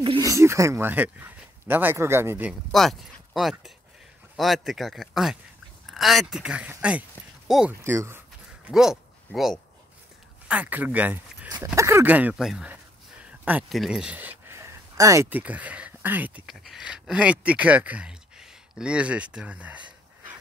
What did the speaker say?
Грязи поймаю. Давай кругами бегай. Вот, вот, вот ты какая. Ай, ай ты какая. Ай. Ух ты. Гол, гол. А кругами поймаю. А ты лежишь. Ай ты как, ай ты как, ай ты какая. Лежишь ты у нас.